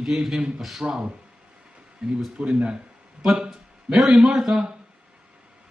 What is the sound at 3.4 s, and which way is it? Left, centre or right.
A man's voice, centre.